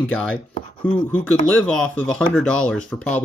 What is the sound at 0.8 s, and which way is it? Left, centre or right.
Speech, centre.